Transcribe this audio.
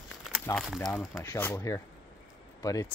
Knock them down with my shovel here. But it's